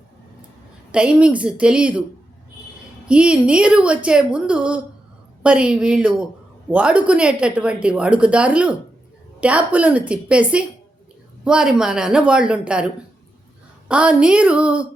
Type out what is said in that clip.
Timings తెలియదు. ఈ నీరు వచ్చే ముందు మరి వీళ్ళు వాడుకునేటటువంటి వాడుకదారులు ట్యాపులను తిప్పేసి వారి మా నాన్న వాళ్ళు ఉంటారు. ఆ నీరు.